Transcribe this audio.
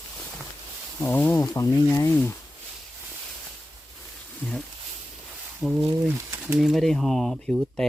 โอ้ฝั่งนี้ไง นี่ครับ โอ้ยอันนี้ไม่ได้ห่อผิวแต